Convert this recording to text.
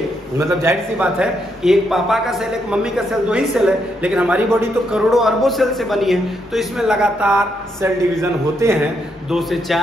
मतलब जाहिर सी बात है कि एक पापा का सेल एक मम्मी का सेल, दो ही सेल है, लेकिन हमारी बॉडी तो करोड़ों अरबों सेल से बनी है, तो इसमें लगातार सेल डिवीजन होते हैं, 2 से 4।